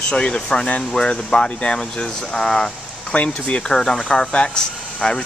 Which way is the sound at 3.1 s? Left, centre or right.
Left.